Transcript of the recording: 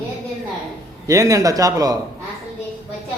ఏం తింటా చేపలు? అసలు.